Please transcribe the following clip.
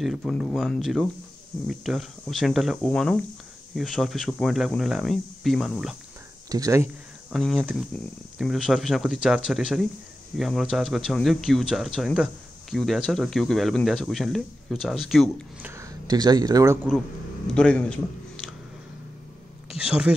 0.10 meter। अब सेन्टरलाई ओ मानौँ, यो सर्फेसको पोइन्टलाई कुनैलाई हामी पी मानौँ ल, ठिक छ है। अनि यहाँ तिम्रो सर्फेसमा कति चार्ज छ यसरी, यो हाम्रो चार्ज कति छ भने क्यू चार्ज छ होइन त, क्यू दिएको छ र क्यूको भ्यालु पनि दिएको छ क्वेसनले, यो चार्ज क्यू हो, ठिक छ है। र एउटा कुरो दोहोऱ्याइदिउँ यसमा कि सर्फेस।